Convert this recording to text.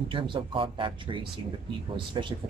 In terms of contact tracing the people, especially for